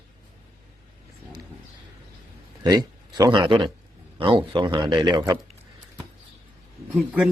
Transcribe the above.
เฮ้ย 25 ตัวนั้น เอา 25 ได้แล้วครับ เพิ่น